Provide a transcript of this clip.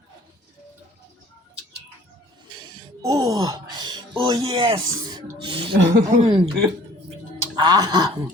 Oh, yes.